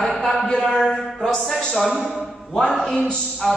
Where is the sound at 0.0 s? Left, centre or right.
Centre.